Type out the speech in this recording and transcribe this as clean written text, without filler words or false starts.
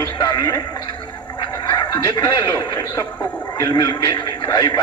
हिंदुस्तान में जितने लोग हैं सबको हिल मिल के भाई।